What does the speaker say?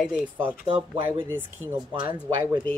They fucked up? Why were this King of Wands? Why were they